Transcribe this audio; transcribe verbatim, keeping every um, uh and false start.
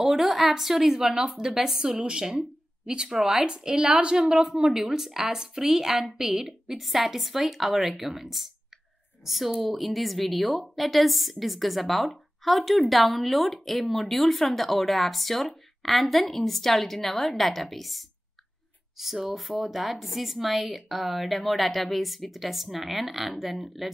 Odoo App Store is one of the best solution which provides a large number of modules as free and paid which satisfy our requirements. So in this video, let us discuss about how to download a module from the Odoo App Store and then install it in our database. So for that, this is my uh, demo database with test nine, and then let's